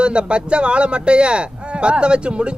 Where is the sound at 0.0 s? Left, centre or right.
Right.